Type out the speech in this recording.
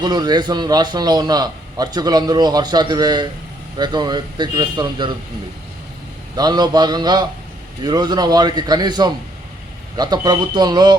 దేశం రాష్ట్రంలో ఉన్న అర్చకులందరూ హర్షాతి వ్యక్తీకరించడం జరుగుతుంది. దానిలో భాగంగా ఈ రోజున వారికి కనీసం గత ప్రభుత్వంలో.